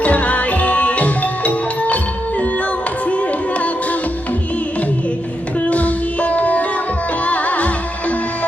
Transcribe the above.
ใจ หลงเชื่อคำพี่ กลัวมีน้ำตา